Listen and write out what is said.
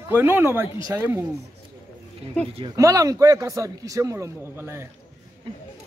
Wena o no bakiša e mongwe. Mola nko e ka sa bikiše molomo go bolela.